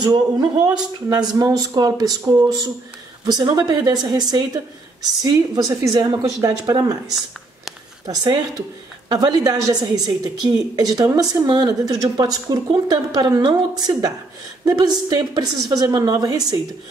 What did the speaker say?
No rosto, nas mãos, colo, pescoço. Você não vai perder essa receita se você fizer uma quantidade para mais. Tá certo? A validade dessa receita aqui é de até uma semana dentro de um pote escuro com tampa para não oxidar. Depois desse tempo, precisa fazer uma nova receita.